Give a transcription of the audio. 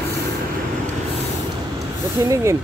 Ke sini, Gim.